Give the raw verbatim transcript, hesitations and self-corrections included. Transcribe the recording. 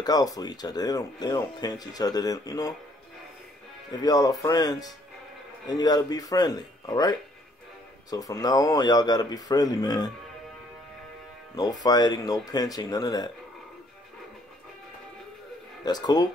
Out for each other. They don't they don't pinch each other. Then, you know, if y'all are friends, then you gotta be friendly. All right? So from now on, y'all gotta be friendly, man. No fighting, no pinching, none of that. That's cool?